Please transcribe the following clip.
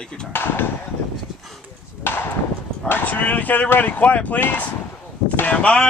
Take your time. All right, shooter indicated ready. Quiet, please. Stand by.